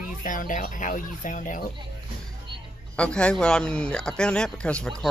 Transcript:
You found out, how you found out. Okay, well, I mean, I found out because of a car.